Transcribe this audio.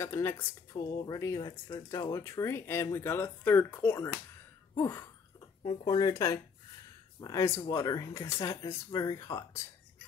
Got the next pull ready. That's the Dollar Tree, and we got a third corner. Whew, one corner at a time. My eyes are watering because that is very hot.